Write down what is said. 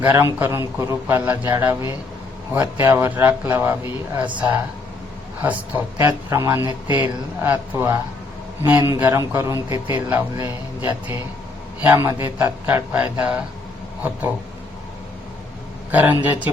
गरम करून कुरूपाला जाळावे व त्यावर राख लावावी असा असतो. त्याचप्रमाणे तेल अथवा मेण गरम करून तेथे लावले जाते. ह्यामध्ये तात्काळ फायदा होतो. करंजाची.